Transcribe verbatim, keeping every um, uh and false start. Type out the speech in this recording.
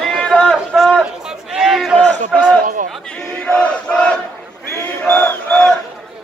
Widerstand! Widerstand! Widerstand! Widerstand!